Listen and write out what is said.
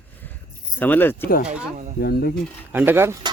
समजलं? अंड काढ.